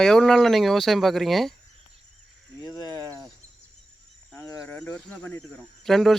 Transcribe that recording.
எவ்வளோ நாளில் நீங்கள் விவசாயம் பார்க்குறீங்க? இதை நாங்கள் 2 வருஷமாக பண்ணிட்டு இருக்கிறோம். 2 வருஷம்.